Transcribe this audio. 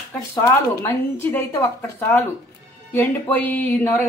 ఒక్కటి చాలు, మంచిదైతే ఒక్కటి చాలు. ఎండిపోయి నొర.